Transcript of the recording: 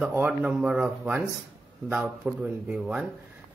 The odd number of ones, the output will be 1.